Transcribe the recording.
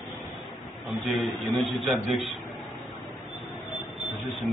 आमचे NSUचे अध्यक्ष तसेच.